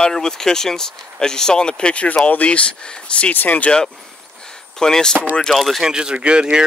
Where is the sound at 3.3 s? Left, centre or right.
Left.